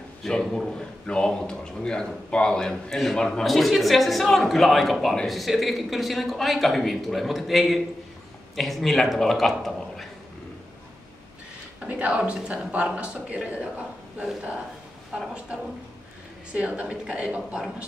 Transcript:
Se on murunen. No, mutta on se aika paljon. Ennen vanhaa No siis itse asiassa se on kyllä aika paljon. Siis kyllä siinä niin aika hyvin tulee, mutta eihän se millään tavalla kattava ole. No mikä on sitten sellainen Parnasso-kirja, joka löytää arvostelun sieltä, mitkä ei ole.